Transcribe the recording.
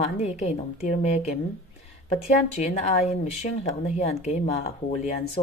Mahni ka inawmtir mek em? Pathian ṭihna aiin mihring hlauhna hian keimah a hu lian zawk.